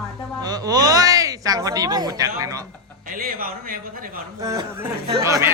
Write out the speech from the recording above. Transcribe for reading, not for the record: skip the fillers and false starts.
เออโอ้ยสั่งพอดีบ่ฮู้จักเลยเนาะ ไอเล่เบาน้ำแม่บ่ท่านได้เบาน้ำมู เออแม่